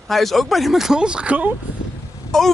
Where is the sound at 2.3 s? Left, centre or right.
Centre.